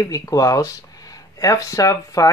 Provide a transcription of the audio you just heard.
Equals F sub 5.